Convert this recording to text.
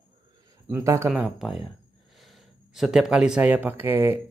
Entah kenapa ya, setiap kali saya pakai